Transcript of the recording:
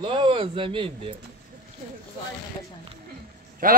و زمین ده.